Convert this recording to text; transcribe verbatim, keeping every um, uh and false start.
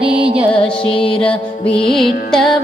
ಶಿರ ವಿಟ್ಟ.